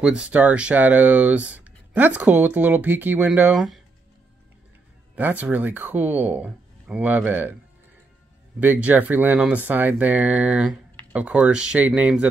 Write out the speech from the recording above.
With star shadows. That's cool with the little peeky window. That's really cool. I love it. Big JeffreyLynn on the side there. Of course, shade names at